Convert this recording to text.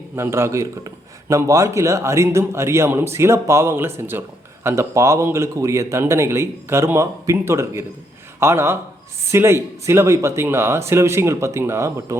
நன்றாக இருக்கட்டும். நம் வாழ்க்கையில் அறிந்தும் அறியாமலும் சில பாவங்களை செஞ்சிடறோம். அந்த பாவங்களுக்கு உரிய தண்டனைகளை கர்மா பின்தொடர்கிறது. ஆனால் சிலவை பார்த்திங்கன்னா, சில விஷயங்கள் பார்த்திங்கன்னா மட்டும்.